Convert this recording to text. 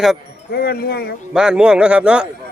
ครับ บ้านม่วงครับ บ้านม่วงเนาะครับเนาะ